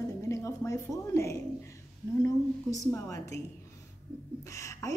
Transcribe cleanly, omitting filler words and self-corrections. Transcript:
The meaning of my full name, Nunung Kusmawati. I